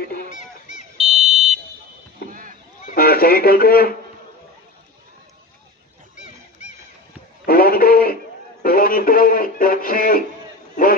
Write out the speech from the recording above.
Sei tongkhe Longtrai FC.